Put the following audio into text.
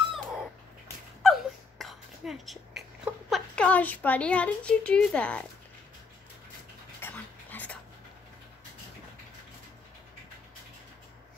Oh my god, magic. Oh my gosh, buddy, how did you do that? Come on, let's go.